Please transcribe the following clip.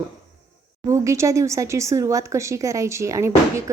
भोगीच्या दिवसाची सुरुवात कशी करायची आणि भोगी.